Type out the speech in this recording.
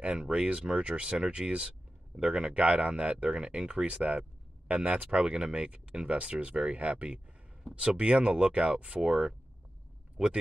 And raise merger synergies. They're going to guide on that. They're going to increase that. And that's probably going to make investors very happy. So be on the lookout for, with the